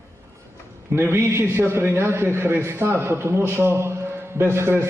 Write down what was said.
Не бійтеся прийняти Христа, тому що без Христа.